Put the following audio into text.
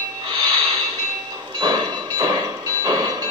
(no speech)